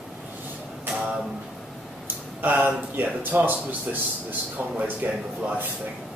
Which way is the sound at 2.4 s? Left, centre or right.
Right.